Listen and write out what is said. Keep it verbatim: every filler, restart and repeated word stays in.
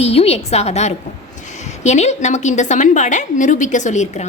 சியும் எக்ஸாக தான் இருக்கும். எனில் நமக்கு இந்த சமன்பாடை நிரூபிக்க சொல்லியிருக்கிறாங்க.